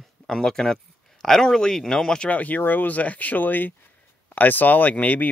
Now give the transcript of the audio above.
I'm looking at... I don't really know much about Heroes, actually. I saw, like, maybe